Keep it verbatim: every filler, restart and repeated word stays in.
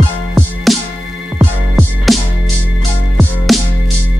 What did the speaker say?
(no speech)